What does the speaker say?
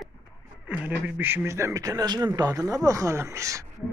Öyle bir bişimizden bir tanesinin tadına bakalım biz.